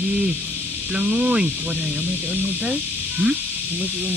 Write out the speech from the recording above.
Langoy. Wala na may kaunod day. Hmm? May.